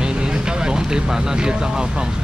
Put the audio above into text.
每年总得把那些账号放出。